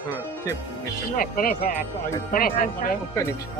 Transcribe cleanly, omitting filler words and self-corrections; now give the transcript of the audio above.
చెప్పు, మీరు చెప్పండి. వస్తారా సార్? ఇస్తారా సార్ మరి? ఒక్క నిమిషం.